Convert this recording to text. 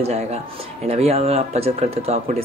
जाएगा। एंड अभी अगर आप परचेज करते हो तो आपको।